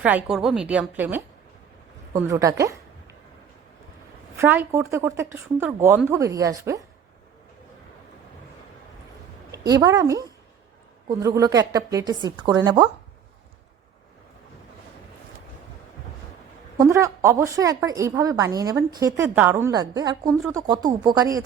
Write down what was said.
Fry করব medium ফ্লেমে কুন্দরুটাকে। Fry করতে করতে একটা সুন্দর গন্ধ বেরিয়ে আসবে। এবার আমি কুন্দরুগুলোকে একটা প্লেটে শিফট করে নেব। বন্ধুরা, অবশ্যই একবার এইভাবে বানিয়ে নেবেন, খেতে দারুণ লাগবে। আর কুন্দরু তো কত উপকারী।